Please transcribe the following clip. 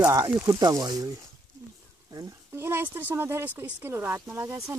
यो खुट्टा भयो होइन। अनि यसलाई यसरी समात्दाखेरि यसको स्केलहरू हातमा लागेको छ।